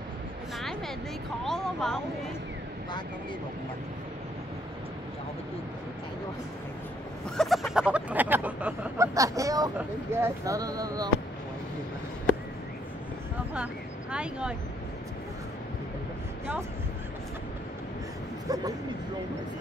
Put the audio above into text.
Nãy mẹ đi khổ lắm mà không đi. Ba con đi một mình. Cho cái chưa chạy vô. What the hell? Ghê. No, no, no, no. Không à, hai người. Vô.